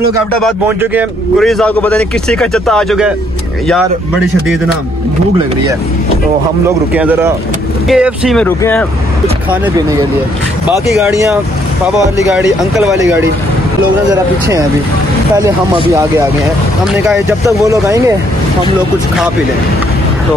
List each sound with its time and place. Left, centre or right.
0.4 s a man's voice: centre
6.9 s a man's voice: centre
9.5 s a man's voice: centre
14.1 s speech: centre